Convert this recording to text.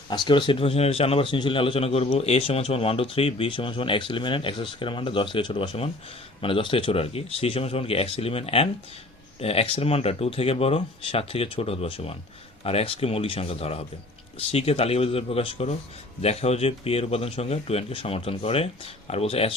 আজকে আমরা সেট ফাংশনের 4 নম্বর সৃজনশীল নিয়ে আলোচনা করবো। এ সমান সমান 1 2 3, বি সমান সমান x element N, x square মানটা 10 থেকে ছোটো বা সমান, মানে 10 থেকে ছোটো আর কি। সি সমান সমান কি x element N, এক্সের মানটা 2 থেকে বড়, 7 থেকে ছোটো অথবা সমান, আর এক্সকে মৌলিক সংখ্যা ধরা হবে। সিকে তালিকাবদ্ধ প্রকাশ করো, দেখাও যে পি এর উপাদান সংখ্যা 2nকে সমর্থন করে। আর বলছে এস।